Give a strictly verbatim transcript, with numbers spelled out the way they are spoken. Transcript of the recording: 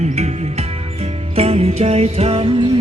ตั้งใจทำ